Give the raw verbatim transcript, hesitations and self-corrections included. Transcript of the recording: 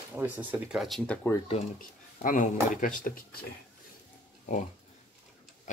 Vamos ver se esse alicatinho tá cortando aqui. Ah, não, o alicate tá aqui. Ó.